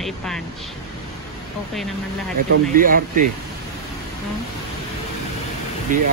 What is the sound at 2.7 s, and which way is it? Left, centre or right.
Speech, right.